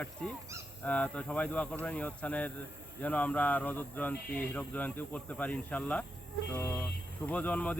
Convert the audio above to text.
আসছি। তো সবাই দোয়া করবেন ইয়তসানের যেন আমরা রজত জয়ন্তী, হীরক জয়ন্তীও করতে পারি ইনশাল্লাহ। তো শুভ জন্মদিন।